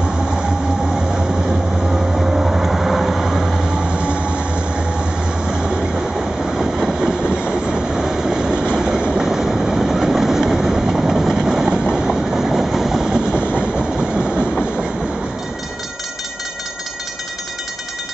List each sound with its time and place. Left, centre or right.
1.9 s vehicle: centre
3.6 s vehicle: centre
6.1 s train: centre